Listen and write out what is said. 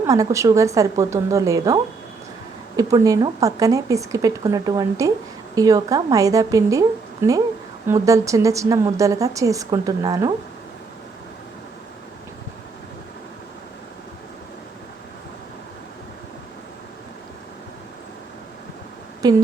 మనకు షుగర్ సరిపోతుందో లేదో. ఇప్పుడు నేను పక్కనే పిసికి పెట్టుకున్నటువంటి ఈ యొక్క మైదా పిండిని ముద్దలు, చిన్న చిన్న ముద్దలుగా చేసుకుంటున్నాను. పిండి.